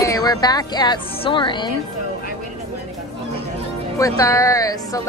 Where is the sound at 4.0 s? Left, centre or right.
Centre.